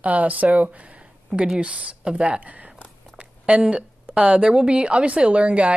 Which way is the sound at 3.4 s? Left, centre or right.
Right.